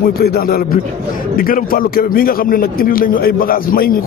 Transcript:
Muy président de la République. Di gërëm Fallou Kébé mi nga xam ne nag indil nañu ay bagages may ñu.